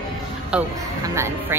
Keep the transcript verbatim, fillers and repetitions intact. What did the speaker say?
Oh, I'm not in frame.